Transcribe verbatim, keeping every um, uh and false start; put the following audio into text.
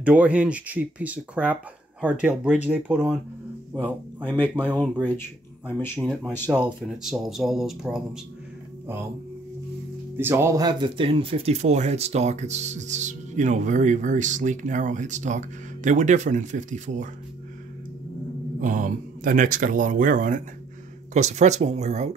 Door hinge, cheap piece of crap, hardtail bridge they put on. Well, I make my own bridge. I machine it myself, and it solves all those problems. Um, these all have the thin fifty-four headstock. It's, it's you know, very, very sleek, narrow headstock. They were different in fifty-four. Um, that neck's got a lot of wear on it. Of course, the frets won't wear out.